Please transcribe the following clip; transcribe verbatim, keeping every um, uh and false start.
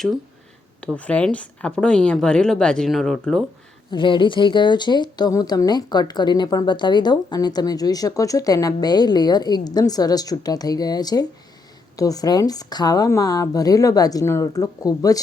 તો ફ્રેન્ડ્સ, આપણો અહીંયા ભરેલો બાજરીનો રોટલો રેડી થઈ ગયો છે. તો હું તમને કટ કરીને પણ બતાવી દઉં અને તમે જોઈ શકો છો, તેના બે લેયર એકદમ સરસ છૂટા થઈ ગયા છે. તો ફ્રેન્ડ્સ, ખાવામાં આ ભરેલો બાજરીનો રોટલો ખૂબ જ